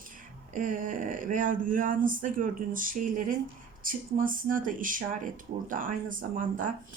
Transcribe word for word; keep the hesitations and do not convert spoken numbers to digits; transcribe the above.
e, veya rüyanızda gördüğünüz şeylerin çıkmasına da işaret burada aynı zamanda.